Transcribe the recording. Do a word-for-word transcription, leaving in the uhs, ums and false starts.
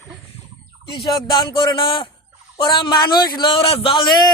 কৃষক দান করে না, ওরা মানুষ না, ওরা জালে।